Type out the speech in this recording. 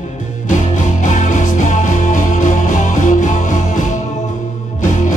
I was born.